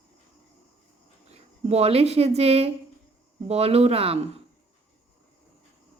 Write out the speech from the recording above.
বলে সে যে বলরাম।